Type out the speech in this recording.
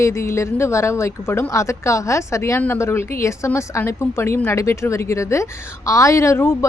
தேதியிலிருந்து வரவு வைக்கப்படும். அதற்காக சரியான நபர்களுக்கு SMS அனுப்பும் பணியும் நடைபெற்று வருகிறது. 1000 ரூபாய்.